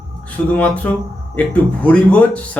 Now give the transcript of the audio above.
শুধুমাত্র একটু ভুরিভোজ।